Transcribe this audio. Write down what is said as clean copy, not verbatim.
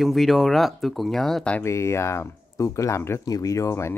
Dung video đó tôi còn nhớ, tại vì tôi có làm rất nhiều video mà anh.